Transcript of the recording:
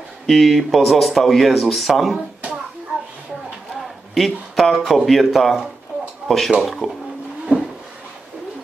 I pozostał Jezus sam i ta kobieta pośrodku.